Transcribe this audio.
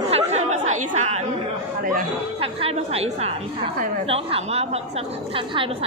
ทักทายภาษาอีสาน อะไรนะ ทักทายภาษาอีสานค่ะ ทักทายภาษา น้องถามว่าทักทายภาษา